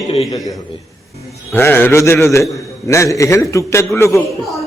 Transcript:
এইটাতে হবে। হ্যাঁ, রোদে রোদে না, এখানে টুকটাকগুলো।